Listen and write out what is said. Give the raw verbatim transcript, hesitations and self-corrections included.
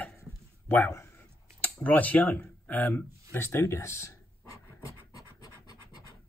Wow. Rightio. Um, let's do this.